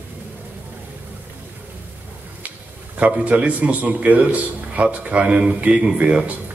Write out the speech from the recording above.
Kapitalismus und Geld hat keinen Gegenwert.